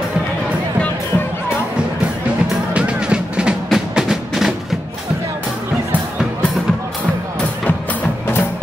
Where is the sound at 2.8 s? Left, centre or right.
Centre.